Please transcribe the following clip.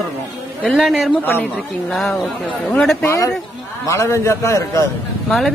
இருக்கும். எல்லா நேரமும் பண்ணிட்டு இருக்கீங்களா? Okay okay. உங்களோட பேரு? மழை பெஞ்சா தான் இருக்காது. மழை.